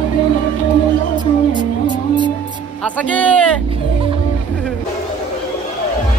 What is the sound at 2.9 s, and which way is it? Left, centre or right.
Speech, centre.